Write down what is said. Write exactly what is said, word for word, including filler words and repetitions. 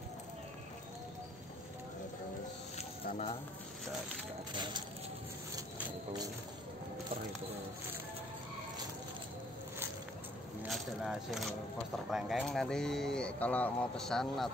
Ya, terus sana juga, juga ada. Nah, itu muter itu. Ini adalah hasil poster klengkeng. Nanti kalau mau pesan.